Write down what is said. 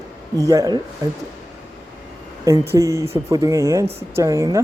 ER, NK 세포 등에 의한 식장이나.